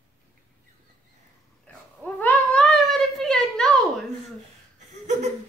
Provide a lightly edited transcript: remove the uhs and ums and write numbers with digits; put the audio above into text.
Why would it be a nose?